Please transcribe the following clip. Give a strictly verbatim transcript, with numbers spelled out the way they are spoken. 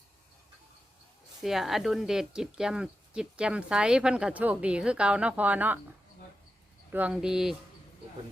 เสียอดุลเดชจิตแจมจิตแจ่มใสเพิ่นก็โชคดีคือเก่าเนาะพอเนาะ ดวงดี เพิ่น